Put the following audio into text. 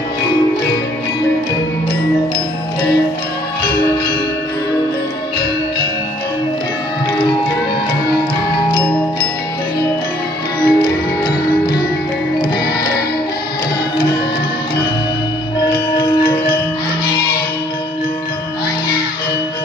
(no speech)